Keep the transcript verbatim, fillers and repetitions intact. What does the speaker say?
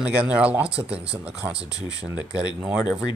Again, there are lots of things in the Constitution that get ignored every